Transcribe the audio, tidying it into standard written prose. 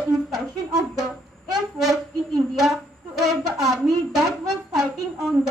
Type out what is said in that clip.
Inspiration of the Air Force in India to aid the army that was fighting on the